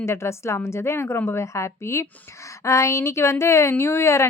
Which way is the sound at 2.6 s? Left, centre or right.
Left.